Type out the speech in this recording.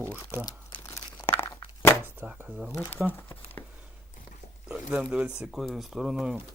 Заглушка. Ось так, заглушка. Так, йдемо дивитися, якою стороною.